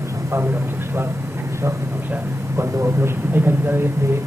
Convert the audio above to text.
San Pablo era homosexual, misógino, o sea, cuando hay cantidad de